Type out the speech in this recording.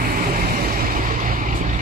(no speech)